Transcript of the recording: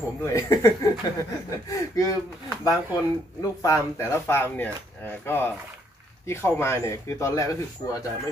ผมด้วย คือบางคนลูกฟาร์มแต่ละฟาร์มเนี่ยก็ ที่เข้ามาเนี่ยคือตอนแรกก็คือกลัวจะไม่